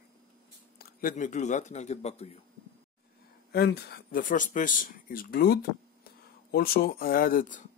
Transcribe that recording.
Let me glue that and I'll get back to you. And the first piece is glued. Also, I added